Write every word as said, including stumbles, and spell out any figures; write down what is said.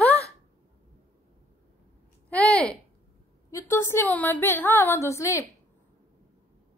Huh? Hey! You two sleep on my bed. How I want to sleep?